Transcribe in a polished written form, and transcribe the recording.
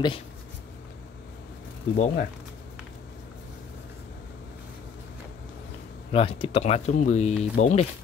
Đi. 14 à. Rồi tiếp tục mã số 14 đi.